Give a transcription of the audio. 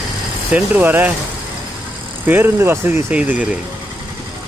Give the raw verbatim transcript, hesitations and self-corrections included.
சென்று வர பேருந்து வசதி செய்துகிறேன்.